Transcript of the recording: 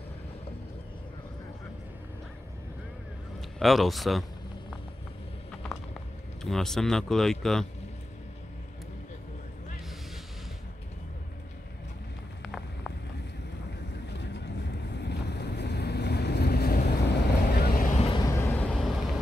Arosa. Tu następna kolejka.